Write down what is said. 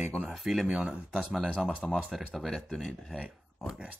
Niin kun filmi on täsmälleen samasta masterista vedetty, niin hei, oikeasti.